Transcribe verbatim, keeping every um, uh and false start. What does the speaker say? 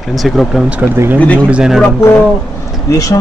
Fancy crop down skirt देखिए, new design add on करा। रेशम।